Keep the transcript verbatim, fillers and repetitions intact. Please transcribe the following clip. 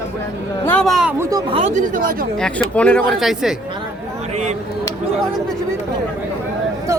না বা, মুই তো ভালো জিনিস দেবো। একশো পনেরো করে চাইছে।